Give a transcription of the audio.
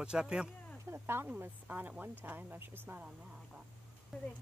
What's that, Pam? The fountain was on at one time. I'm sure it's not on now, but.